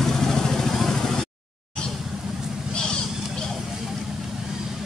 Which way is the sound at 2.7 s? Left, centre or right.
Left.